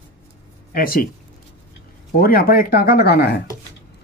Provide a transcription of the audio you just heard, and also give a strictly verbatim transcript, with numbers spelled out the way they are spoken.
ऐसे, और यहाँ पर एक टांका लगाना है।